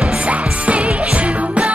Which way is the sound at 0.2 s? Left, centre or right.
Right.